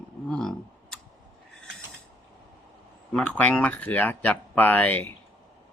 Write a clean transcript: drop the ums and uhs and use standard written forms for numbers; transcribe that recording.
มะแขว้งมะเขือจัดไป